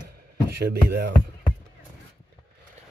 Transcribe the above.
Should be about.